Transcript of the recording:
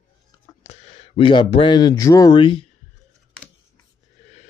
We got Brandon Drury.